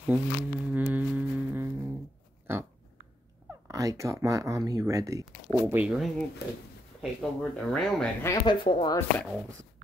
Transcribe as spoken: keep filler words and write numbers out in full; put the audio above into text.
Mm, oh, I got my army ready. We'll be ready to take over the realm and have it for ourselves.